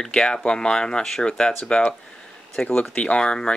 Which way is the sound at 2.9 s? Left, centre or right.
Left.